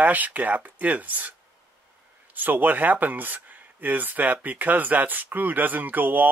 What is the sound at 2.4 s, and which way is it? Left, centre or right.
Speech, right.